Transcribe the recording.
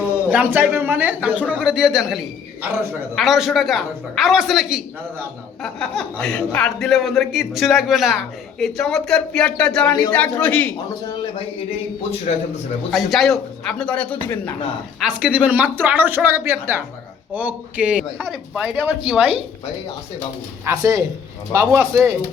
দাম চাইবেন মানে দাম ছোট করে দিয়ে দেন খালি। 1800 টাকা দাদা। 1800 টাকা। 1800 টাকা। আরো আছে নাকি? না দাদা, আর না, আর না দাদা। আর দিলে বন্ধুরা কিচ্ছু লাগবে না। এই চমৎকার পেয়ারটা যারা নিতে আগ্রহী। অন্য চ্যানেলে ভাই এটাই 2500 টাকা চলতেছে ভাই, 2500। আচ্ছা, যাই হোক, আপনি তো আর এত দিবেন না, না। আজকে দিবেন মাত্র 1800 টাকা পেয়ারটা। 1800 টাকা। ওকে। আরে বাইরে আবার কি ভাই? ভাই আছে বাবু। আছে বাবু আছে।